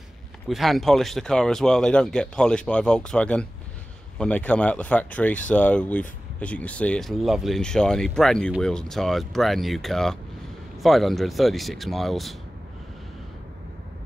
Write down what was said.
We've hand polished the car as well. They don't get polished by Volkswagen when they come out the factory, so we've, as you can see, it's lovely and shiny. Brand new wheels and tyres, brand new car, 536 miles.